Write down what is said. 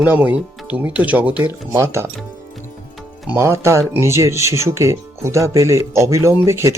করুণাময়ী, তুমি তো জগতের মাতা। মা তার নিজের শিশুকে ক্ষুধা পেলে অবিলম্বে খেতে।